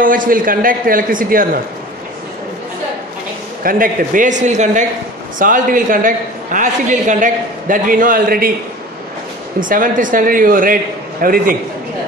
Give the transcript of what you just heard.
will conduct electricity or not? Conduct. Base will conduct, salt will conduct, acid will conduct, that we know already. In 7th standard you read everything.